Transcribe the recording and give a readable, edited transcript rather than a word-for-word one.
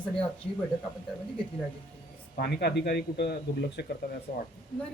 आजची बैठक आपण त्यामध्ये घेतलेली, आयोजित केलेली आहे. स्थानिक अधिकारी कुठं दुर्लक्ष करतात असं वाटतं? नाही.